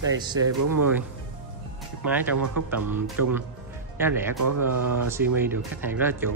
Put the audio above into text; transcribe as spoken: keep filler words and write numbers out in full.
Đây C bốn mươi, chiếc máy trong phân khúc tầm trung, giá rẻ của uh, Xiaomi được khách hàng rất là chuộng.